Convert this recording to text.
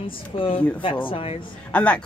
For that size. And that